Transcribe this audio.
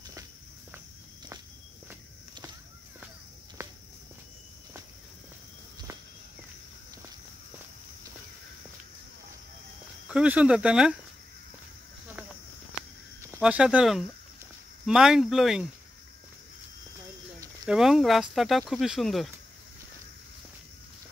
খুবই সুন্দর, তাই না? অসাধারণ, মাইন্ড ব্লোয়িং। এবং রাস্তাটা খুবই সুন্দর।